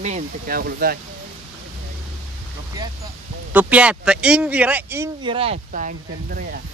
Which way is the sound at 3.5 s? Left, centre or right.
Centre.